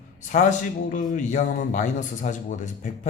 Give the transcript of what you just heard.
45를 이항하면 마이너스 45가 돼서 180.